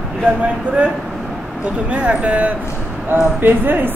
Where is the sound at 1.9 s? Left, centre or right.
Right.